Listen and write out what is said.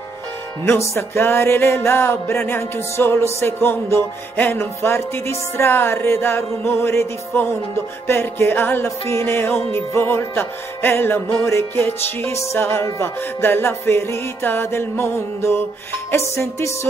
Non staccare le labbra neanche un solo secondo e non farti distrarre dal rumore di fondo, perché alla fine ogni volta è l'amore che ci salva dalla ferita del mondo. E senti solo.